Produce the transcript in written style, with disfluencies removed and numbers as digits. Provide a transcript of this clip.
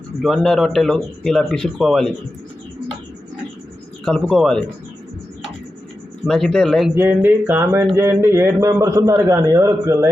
జొన్న రొట్టెలు ఇలా పిసుక్కోవాలి, కలుపుకోవాలి. నచ్చితే లైక్ చేయండి, కామెంట్ చేయండి. 8 మెంబర్స్ ఉన్నారు కానీ ఎవరు.